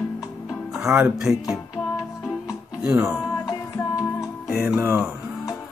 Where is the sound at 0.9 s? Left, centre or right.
Centre.